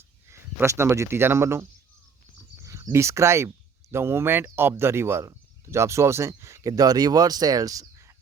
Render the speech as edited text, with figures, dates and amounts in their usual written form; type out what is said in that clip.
પ્રશ્ન નંબર જે ત્રીજા નંબરનો, Describe the movement of the river. જવાબ શું આવશે કે the river sails.